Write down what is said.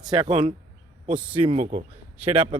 এখন পশ্চিমমুখ, সেটা আপনাদের।